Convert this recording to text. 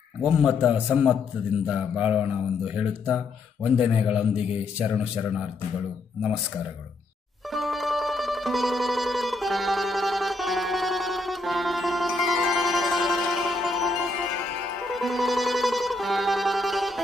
ಒಮ್ಮತ ಸಮ್ಮತದಿಂದ ಬಾಳೋಣ ಎಂದು ಹೇಳುತ್ತಾ ವಂದನೆಗಳೊಂದಿಗೆ ಶರಣು ಶರಣಾರ್ಥಿಗಳು. ನಮಸ್ಕಾರಗಳು.